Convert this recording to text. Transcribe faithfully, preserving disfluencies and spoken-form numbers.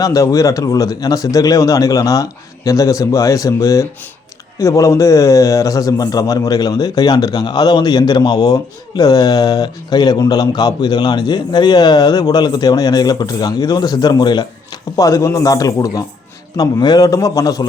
அந்த உயிராற்றல் உள்ளது. ஏன்னா சித்தர்களே வந்து அணுகலைன்னா கந்தக செம்பு, ஆய செம்பு, இது போல் வந்து ரச செம்புன்ற மாதிரி முறைகளை வந்து கையாண்டிருக்காங்க. அதை வந்து எந்திரமாகவோ இல்லை கையில் குண்டலம், காப்பு இதெல்லாம் அணிஞ்சு நிறைய அது உடலுக்கு தேவையான எனர்ஜிகளை பெற்றிருக்காங்க. இது வந்து சித்தர் முறையில். அப்போ அதுக்கு வந்து அந்த ஆற்றல் கொடுக்கும். நம்ம மேலோட்டமாக பண்ண சொல்ல.